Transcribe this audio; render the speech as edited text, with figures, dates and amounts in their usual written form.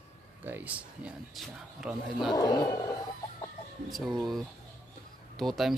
Guys, yan siya. Roundhead natin, no? So 2 times.